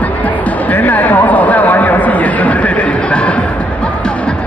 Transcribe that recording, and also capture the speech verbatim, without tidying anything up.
原来投手在玩游戏也是会紧张。